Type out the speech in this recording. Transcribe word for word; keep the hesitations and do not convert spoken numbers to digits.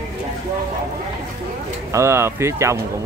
Ở phía trong cũng.